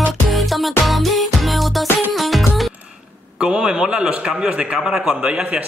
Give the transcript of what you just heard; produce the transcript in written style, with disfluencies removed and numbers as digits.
Cómo me molan los cambios de cámara cuando ella hace así.